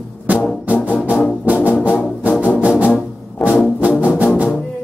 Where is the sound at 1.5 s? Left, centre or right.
Right.